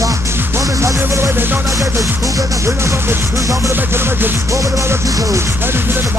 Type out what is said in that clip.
One is I live away, they don't get it. Who get the freedom of it? Who's on the best generation? Over the direction two. And you never.